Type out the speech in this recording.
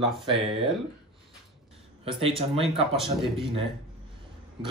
La fel. Ăsta aici nu mai încap așa de bine.